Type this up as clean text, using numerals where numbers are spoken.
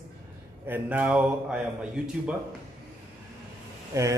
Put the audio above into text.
And now I am a YouTuber.